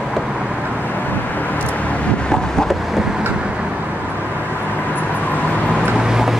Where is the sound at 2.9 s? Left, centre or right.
Centre.